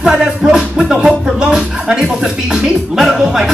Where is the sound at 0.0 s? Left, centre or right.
Centre.